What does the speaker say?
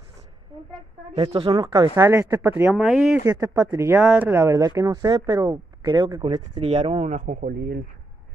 Estos son los cabezales, este es para trillar maíz y este es para trillar, la verdad que no sé, pero creo que con este trillaron ajonjolí.